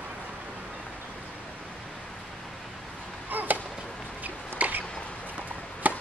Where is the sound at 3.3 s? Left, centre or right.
Right.